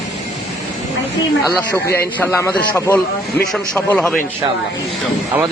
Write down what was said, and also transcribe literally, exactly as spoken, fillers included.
আল্লাহ শুক্রিয়া, ইনশাল্লাহ আমাদের সফল মিশন সফল হবে ইনশাআল্লাহ। আমাদের।